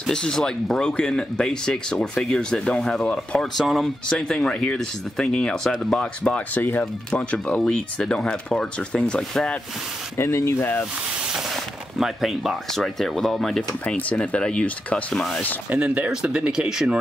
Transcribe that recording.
This is like broken basics or figures that don't have a lot of parts on them. Same thing right here. This is the Thinking Outside the Box box, so you have a bunch of elites that don't have parts or things like that. And then you have my paint box right there with all my different paints in it that I use to customize. And then there's the Vindication.